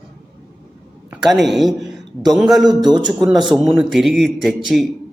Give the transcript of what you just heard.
కానీ దొంగలు దోచుకున్న సొమ్మును తిరిగి తెచ్చి